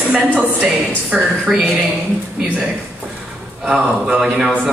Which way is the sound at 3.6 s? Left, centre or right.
Centre.